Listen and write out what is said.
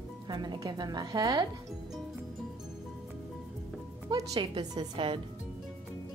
I'm going to give him a head. What shape is his head?